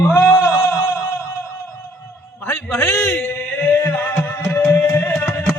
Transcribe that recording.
ભાઈ ભાઈ.